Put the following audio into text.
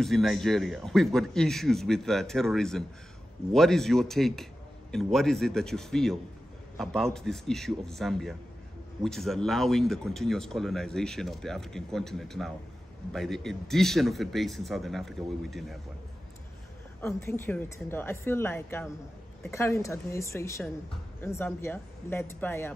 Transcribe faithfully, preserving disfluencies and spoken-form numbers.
In Nigeria. We've got issues with uh, terrorism. What is your take and what is it that you feel about this issue of Zambia, which is allowing the continuous colonization of the African continent now by the addition of a base in Southern Africa where we didn't have one? Um, thank you, Rutendo. I feel like um, the current administration in Zambia, led by uh,